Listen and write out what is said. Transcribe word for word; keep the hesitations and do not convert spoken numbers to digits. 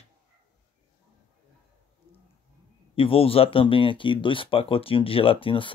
E vou usar também aqui dois pacotinhos de gelatina.